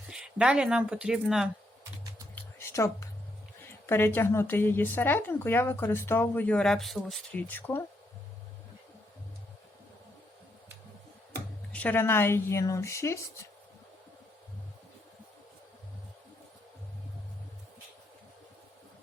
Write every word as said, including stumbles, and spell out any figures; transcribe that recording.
Далі нам потрібно, щоб перетягнути її серединку, я використовую репсову стрічку. Ширина її нуль шість.